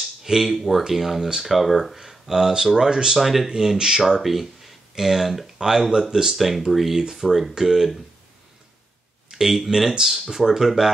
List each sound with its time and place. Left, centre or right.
0.0 s a sound: centre
0.6 s speech: centre
1.7 s speech: centre
2.0 s speech: centre
3.2 s speech: centre
3.7 s speech: centre
4.2 s speech: centre
5.9 s speech: right
6.3 s speech: centre
9.4 s speech: centre